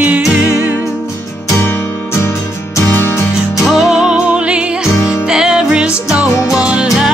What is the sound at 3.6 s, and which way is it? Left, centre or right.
Music, centre.